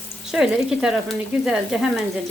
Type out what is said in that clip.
Şöyle iki tarafını güzelce hemencecik.